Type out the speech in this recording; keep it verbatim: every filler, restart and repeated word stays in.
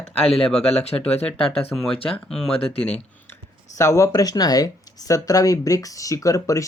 आलेलं आहे. बघा, लक्षात ठेवायचं आहे, टाटा समूहाच्या मदतीने. सहावा प्रश्न आहे, सतरावी ब्रिक्स शिखर परिषद.